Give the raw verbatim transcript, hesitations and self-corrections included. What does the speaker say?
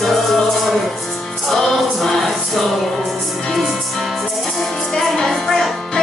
The Lord, oh my soul. Let everything that has breath.